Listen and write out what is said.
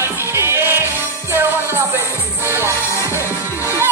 叫我老爸。